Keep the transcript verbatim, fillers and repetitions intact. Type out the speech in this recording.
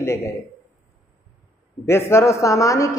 ले गए। बेसरो सामानी।